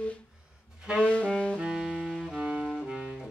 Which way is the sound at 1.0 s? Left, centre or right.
Left.